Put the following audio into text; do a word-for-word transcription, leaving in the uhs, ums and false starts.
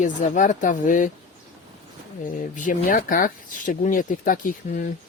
Jest zawarta w, w ziemniakach, szczególnie tych takich.